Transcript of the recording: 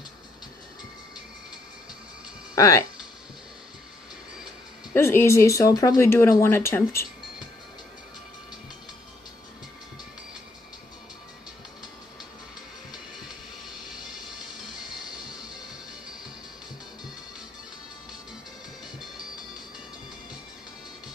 Alright. This is easy, so I'll probably do it in one attempt.